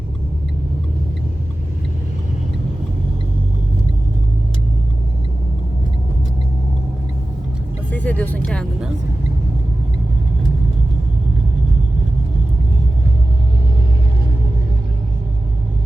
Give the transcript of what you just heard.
Nasıl hissediyorsun kendini?